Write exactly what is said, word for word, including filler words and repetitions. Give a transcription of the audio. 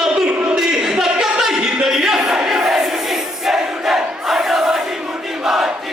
തക്ക തൈ.